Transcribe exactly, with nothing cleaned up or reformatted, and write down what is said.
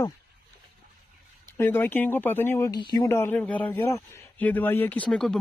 ये दवाई कहीं को पता नहीं होगा कि क्यों डाल रहे वगैरह वगैरह। ये दवाई है कि इसमें कोई।